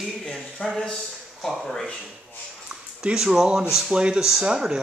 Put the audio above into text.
And Prentice Corporation. These are all on display this Saturday,